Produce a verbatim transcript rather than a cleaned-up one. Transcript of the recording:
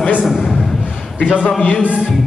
Missing because I'm used.